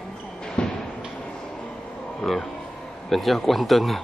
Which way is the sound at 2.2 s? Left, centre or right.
Centre.